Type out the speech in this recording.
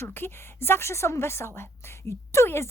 Koszulki zawsze są wesołe. I tu jest.